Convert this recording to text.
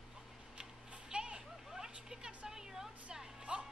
Hey, why don't you pick on some of your own size? Oh.